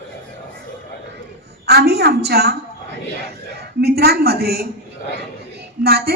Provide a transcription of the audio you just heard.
आम्ही आमच्या मित्रांमध्ये नाते.